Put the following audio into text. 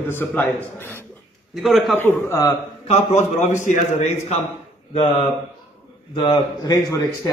The suppliers. They got a couple carp rods, but obviously as the rains come, the range will extend.